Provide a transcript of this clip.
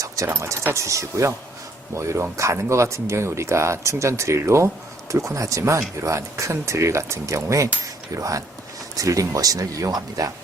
적절한 걸 찾아주시고요. 뭐 이런 가는 것 같은 경우는 우리가 충전 드릴로 뚫곤 하지만 이러한 큰 드릴 같은 경우에 이러한 drilling machine을 이용합니다.